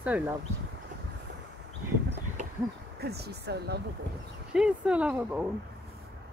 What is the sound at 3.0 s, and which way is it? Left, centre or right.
Speech, right.